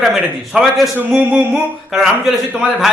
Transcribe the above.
মেরে দিই। সবাইকে মু মু মু, কারণ আমি চলে এসেছি তোমাদের ভাই।